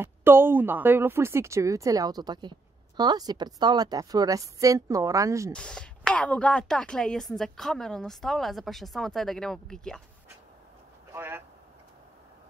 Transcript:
Tovna. To bi bilo ful sick, če bi bil cel avto taki. Ha, si predstavljate? Fluorescentno oranžen. Evo ga, takle, jaz sem zdaj kamero nastavila, zdaj pa še samo cajt, da gremo po Kikija. Oh, ja.